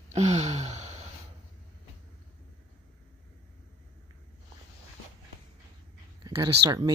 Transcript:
I got to start making.